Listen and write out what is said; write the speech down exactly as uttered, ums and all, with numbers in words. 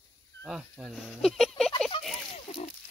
Ah, wala.